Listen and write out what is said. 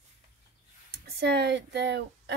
So the